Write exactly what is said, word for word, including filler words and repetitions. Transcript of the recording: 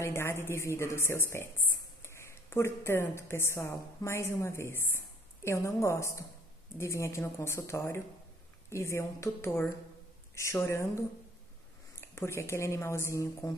Qualidade de vida dos seus pets. Portanto, pessoal, mais uma vez, eu não gosto de vir aqui no consultório e ver um tutor chorando porque aquele animalzinho com